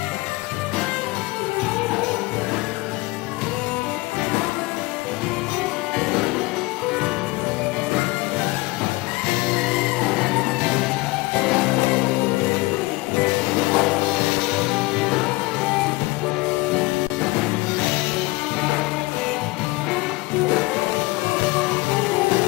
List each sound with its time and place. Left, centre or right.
5.9 s music: centre
9.6 s music: centre
13.7 s music: centre
16.7 s music: centre